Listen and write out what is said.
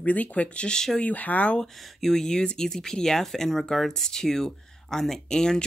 Really quick, just show you how you use EasyPDF in regards to on the